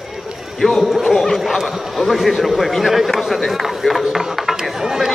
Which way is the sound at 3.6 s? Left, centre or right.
Centre.